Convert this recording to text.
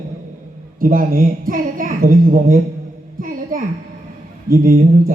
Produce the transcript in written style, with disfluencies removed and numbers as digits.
ที่บ้านนี้ ใช่แล้วจ้ะ คนนี้คือพวงเพชร ใช่แล้วจ้ะ ยินดีที่รู้จัก